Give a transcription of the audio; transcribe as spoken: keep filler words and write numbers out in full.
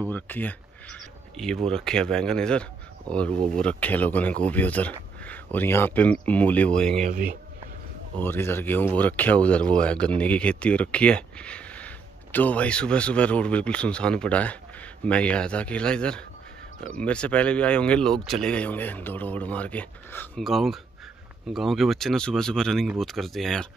वो रखी है, ये वो रखे है बैंगन इधर, और वो वो रखे है लोगों ने गोभी उधर, और यहाँ पे मूली बोएंगे अभी। और इधर गेहूँ वो रखे है, उधर वो है गन्ने की खेती हो रखी है। तो भाई सुबह सुबह रोड बिल्कुल सुनसान पड़ा है। मैं ही आया था अकेला इधर, मेरे से पहले भी आए होंगे लोग, चले गए होंगे दौड़ वोड़ मार के। गाँव गाँव के बच्चे ना सुबह सुबह रनिंग बहुत करते हैं यार।